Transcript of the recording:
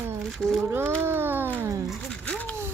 부릉.